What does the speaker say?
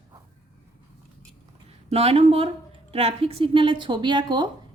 9 নম্বর, traffic সিগন্যালের ছবি আঁকো।